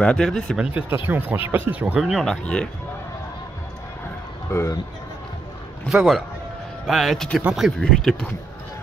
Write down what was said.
Interdit ces manifestations en France. Je sais pas s'ils sont revenus en arrière. Enfin voilà. Bah, t'étais pas prévu, t'es pour moi.